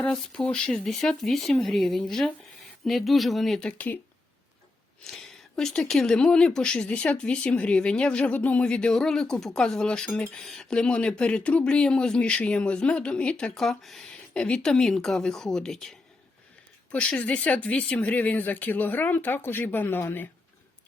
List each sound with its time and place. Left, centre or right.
0.4 s speech: centre
3.7 s speech: centre
5.0 s speech: centre; by 20.3 s left